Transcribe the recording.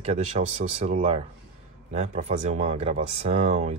Quer deixar o seu celular, né, para fazer uma gravação e